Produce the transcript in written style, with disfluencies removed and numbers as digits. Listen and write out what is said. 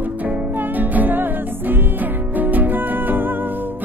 Fantasy now.